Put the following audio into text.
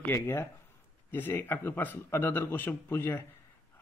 किया गया। जैसे आपके पास अनदर क्वेश्चन पूछा है।